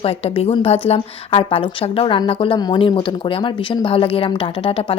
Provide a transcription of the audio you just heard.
কয়েকটা বেগুন ভাজলাম আর পালং শাকটাও রান্না করলাম মনের মতন করে। আমার ভীষণ ভালো লাগে এরম ডাঁটা ডাঁটা পালং।